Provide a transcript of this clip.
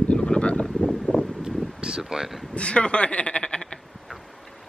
You're not gonna back that. Disappointing.